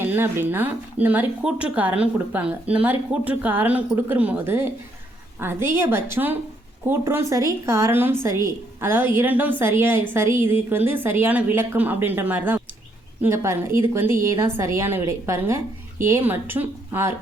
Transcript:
என்ன அப்படின்னா, இந்த மாதிரி கூற்று காரணம் கொடுப்பாங்க. இந்த மாதிரி கூற்று காரணம் கொடுக்குற போது அதிகபட்சம் கூற்றும் சரி காரணம் சரி, அதாவது இரண்டும் சரியா சரி, இதுக்கு வந்து சரியான விளக்கம் அப்படின்ற மாதிரி தான். இங்கே பாருங்கள், இதுக்கு வந்து ஏ தான் சரியான விடை. பாருங்கள், ஏ மற்றும் ஆர்.